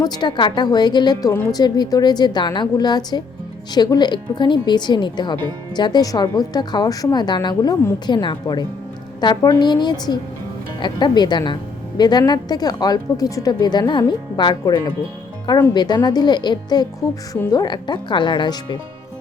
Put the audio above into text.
তরমুজটা কাটা হয়ে গেলে তরমুজের ভিতরে যে দানাগুলো আছে সেগুলো একটুখানি বেছে নিতে হবে, যাতে শরবতটা খাওয়ার সময় দানাগুলো মুখে না পড়ে। তারপর নিয়ে নিয়েছি একটা বেদানা। বেদানার থেকে অল্প কিছুটা বেদানা আমি বার করে নেব, কারণ বেদানা দিলে এতে খুব সুন্দর একটা কালার আসবে।